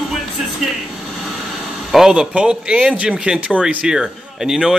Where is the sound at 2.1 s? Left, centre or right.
Right.